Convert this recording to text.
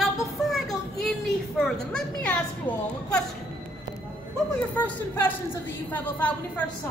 Now, before I go any further, let me ask you all a question. What were your first impressions of the U-505 when you first saw